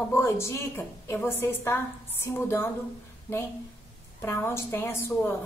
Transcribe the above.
Uma boa dica é você estar se mudando, né, para onde tem a sua